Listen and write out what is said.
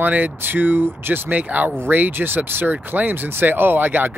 Wanted to just make outrageous, absurd claims and say, oh, I got